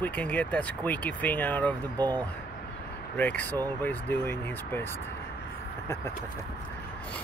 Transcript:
We can get that squeaky thing out of the ball. Rex always doing his best.